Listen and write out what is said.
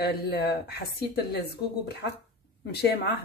حسيت الزقوقو بالحق مشى معاه.